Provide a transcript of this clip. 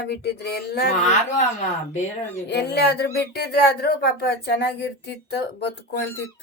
ಬಿಟ್ಟಿದ್ರೆ ಎಲ್ಲ ಮಾರುವ ಅಮ್ಮ ಬೇರೆಯವ್ರಿಗೆ. ಎಲ್ಲಾದ್ರೂ ಬಿಟ್ಟಿದ್ರೆ ಆದ್ರೂ ಪಾಪ ಚೆನ್ನಾಗಿರ್ತಿತ್ತು, ಬದುಕೊಳ್ತಿತ್ತು.